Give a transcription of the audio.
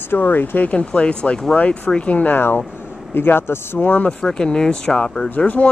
Story taking place like right freaking now. You got the swarm of freaking news choppers. There's one.